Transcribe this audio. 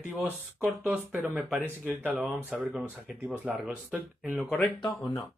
Adjetivos cortos, pero me parece que ahorita lo vamos a ver con los adjetivos largos. ¿Estoy en lo correcto o no?